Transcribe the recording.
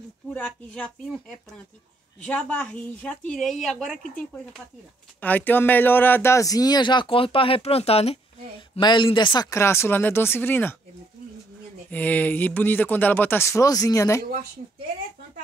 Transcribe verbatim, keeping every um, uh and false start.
Por aqui já fiz um replante, já barri, já tirei e agora que tem coisa para tirar. Aí tem uma melhoradazinha, já corre para replantar, né? É. Mas é linda essa crássula, né, Dona Severina? É muito lindinha, né? É, e bonita quando ela bota as florzinhas, né? Eu acho interessante.